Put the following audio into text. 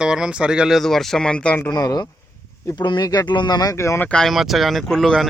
వాతావరణం సరిగా లేదు, వర్షం అంతా అంటున్నారు. ఇప్పుడు మీకు ఎట్లా ఉందన్న? ఏమైనా కాయ మచ్చ కానీ కుళ్ళు కానీ?